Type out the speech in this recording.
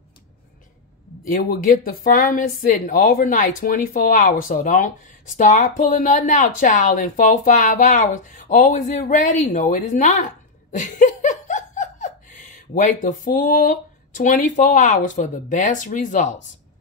It will get the firmest sitting overnight, 24 hours. So don't start pulling nothing out, child, in 4-5 hours. Oh, is it ready? No, it is not. Wait the full 24 hours for the best results.